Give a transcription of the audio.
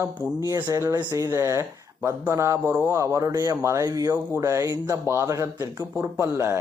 புண்ணிய செயல்களை செய்த பத்மநாபரோ அவருடைய மனைவியோ கூட இந்த பாதகத்திற்கு பொறுப்பல்ல.